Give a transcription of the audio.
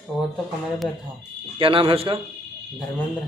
वो तो कमरे पे था। क्या नाम है उसका? धर्मेंद्र।